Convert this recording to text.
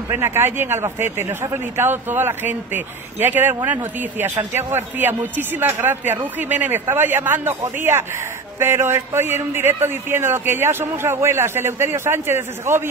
En plena calle en Albacete, nos ha felicitado toda la gente y hay que dar buenas noticias. Santiago García, muchísimas gracias. Ruth Jiménez me estaba llamando, jodía, pero estoy en un directo diciendo lo que ya somos abuelas. Eleuterio Sánchez de Segovia.